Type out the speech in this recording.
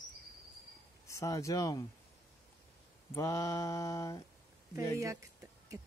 Sajom. Ba. Peyak.